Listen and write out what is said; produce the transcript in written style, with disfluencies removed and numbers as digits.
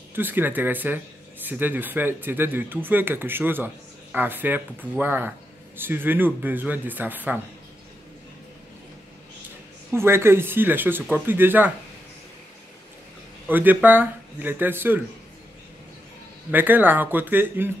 Tout ce qui l'intéressait, c'était de trouver quelque chose à faire pour pouvoir subvenir aux besoins de sa femme. Vous voyez que ici, les choses se compliquent déjà. Au départ, il était seul. Mais quand il a rencontré une